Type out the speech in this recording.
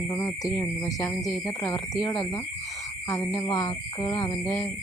ഒത്തിരിയുണ്ട്. പക്ഷെ അവൻ ചെയ്ത പ്രവൃത്തിയോടല്ല, അവന്റെ വാക്കുകൾ, അവന്റെ.